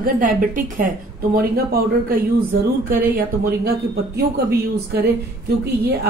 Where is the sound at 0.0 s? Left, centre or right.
Right.